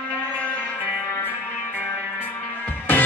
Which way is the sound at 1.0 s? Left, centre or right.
Left.